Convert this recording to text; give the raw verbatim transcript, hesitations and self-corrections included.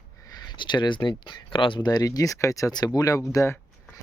Через якраз буде рідіска, і ця цибуля буде.